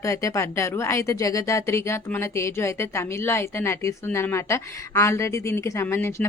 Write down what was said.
అయితే పడ్డారు. అయితే జగద్ధాత్రిగా మన తేజు అయితే తమిళ్లో అయితే నటిస్తుంది అనమాట. ఆల్రెడీ దీనికి సంబంధించిన